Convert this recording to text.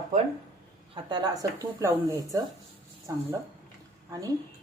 आपण हाताला असं तूप लावून घ्यायचं चांगलं आणि.